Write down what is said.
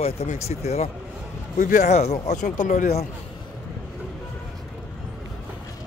Et cetera، ويبيع هذو. اشو نطلعوا عليها.